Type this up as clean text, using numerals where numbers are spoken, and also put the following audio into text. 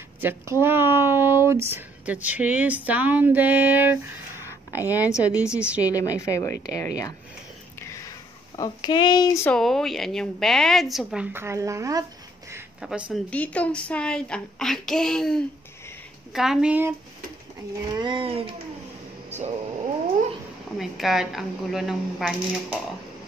The clouds, the trees down there. Ayan, so this is really my favorite area. Okay, so yan yung bed. Sobrang kalat. Tapos nanditong side ang aking gamit. Ayan. So, oh my God, ang gulo ng banyo ko.